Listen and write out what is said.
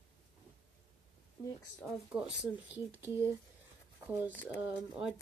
Next, I've got some headgear, because I